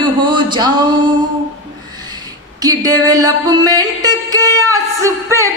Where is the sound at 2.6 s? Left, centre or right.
Centre.